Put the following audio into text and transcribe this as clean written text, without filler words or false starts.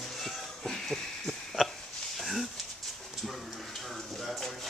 Which way we're gonna turn? That way?